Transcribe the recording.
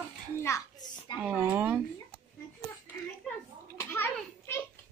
Plats. Ja. Perfekt.